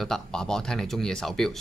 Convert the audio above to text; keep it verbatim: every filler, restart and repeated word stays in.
都得，話俾我聽你中意嘅手錶。